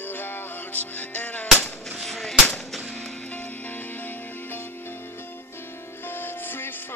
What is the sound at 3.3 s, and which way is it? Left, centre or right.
Music, left.